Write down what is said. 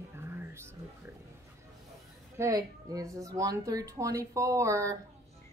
They are so pretty. Okay, this is 1 through 24.